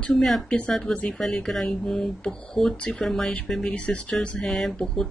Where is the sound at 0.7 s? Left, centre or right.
Centre.